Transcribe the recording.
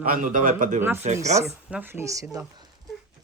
А ну давай подивимося На флісі. Якраз. На флісі, да.